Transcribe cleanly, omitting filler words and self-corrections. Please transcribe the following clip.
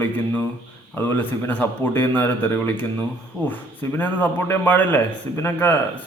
വിളിക്കുന്നു, അതുപോലെ സിബിനെ സപ്പോർട്ട് ചെയ്യുന്നവരെ തെറി വിളിക്കുന്നു. സിബിനെ ഒന്നും സപ്പോർട്ട് ചെയ്യാൻ പാടില്ലേ? സിബിനൊക്കെ.